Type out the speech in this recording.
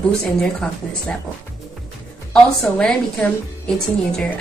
Boost in their confidence level. Also, when I become a teenager,